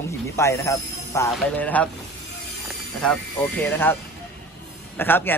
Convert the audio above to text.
หินนี้ไปนะครับฝ่าไปเลยนะครับ นะครับ โอเคนะครับ นะครับแง